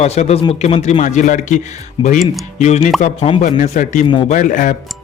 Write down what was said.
अशातच मुख्यमंत्री माझी लाडकी बहीण योजनेचा फॉर्म भरण्यासाठी मोबाईल ॲप.